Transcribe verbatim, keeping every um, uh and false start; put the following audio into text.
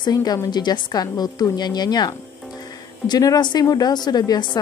Sehingga menjejaskan mutu nyanyiannya. Generasi muda sudah biasa.